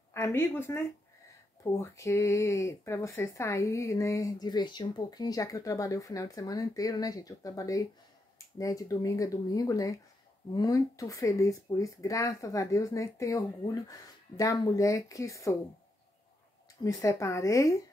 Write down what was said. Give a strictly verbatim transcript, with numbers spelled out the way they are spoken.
Amigos, né? Porque pra você sair, né, divertir um pouquinho, já que eu trabalhei o final de semana inteiro, né, gente? Eu trabalhei, né, de domingo a domingo, né? Muito feliz por isso, graças a Deus, né? Tenho orgulho da mulher que sou. Me separei.